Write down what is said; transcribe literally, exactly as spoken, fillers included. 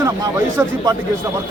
మా YSRC party గెలిచిన.